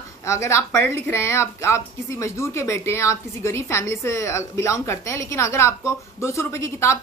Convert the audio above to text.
अगर आप पढ़ लिख रहे हैं, आप किसी मजदूर के बेटे हैं, आप किसी गरीब फैमिली से बिलोंग करते हैं, लेकिन अगर आपको 200 रुपए की किताब।